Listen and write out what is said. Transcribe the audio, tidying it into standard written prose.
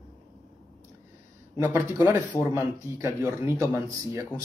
Una particolare forma antica di ornitomanzia